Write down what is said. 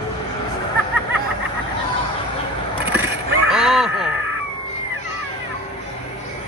Oh.